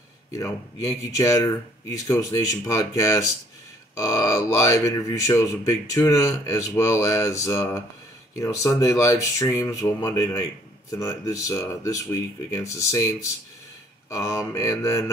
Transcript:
You know, Yankee Chatter, East Coast Nation Podcast, live interview shows with Big Tuna, as well as, you know, Sunday live streams. Well, Monday night tonight, this week against the Saints. And then